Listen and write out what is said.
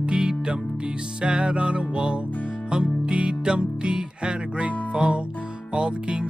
Humpty Dumpty sat on a wall. Humpty Dumpty had a great fall. All the king's